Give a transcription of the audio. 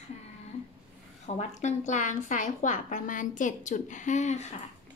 ขอวัดกลางๆซ้ายขวาประมาณ 7.5 ค่ะ